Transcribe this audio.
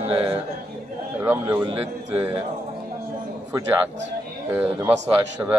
الرملة واللد فجعت لمصرع الشباب.